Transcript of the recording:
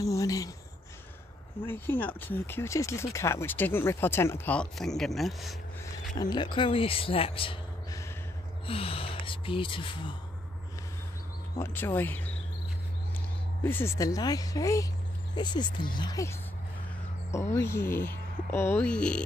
Morning. Waking up to the cutest little cat, which didn't rip our tent apart, thank goodness. And look where we slept. Oh, it's beautiful. What joy. This is the life, eh? This is the life. Oh yeah. Oh yeah.